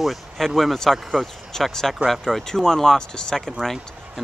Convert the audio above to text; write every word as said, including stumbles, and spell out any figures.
With head women's soccer coach Chuck Secker after a two one loss to second-ranked and